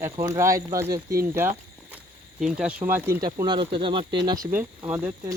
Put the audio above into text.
এখন রাত বাজে 3টা। 3টার সময় 3টা 15-তে আমার ট্রেন আসবে, আমাদের ট্রেন।